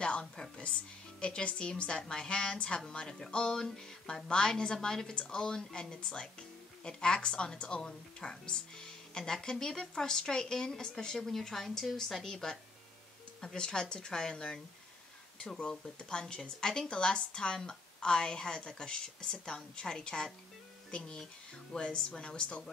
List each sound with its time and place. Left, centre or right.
0.0 s a woman's voice: centre